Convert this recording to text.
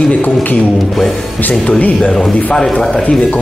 Con chiunque, mi sento libero di fare trattative con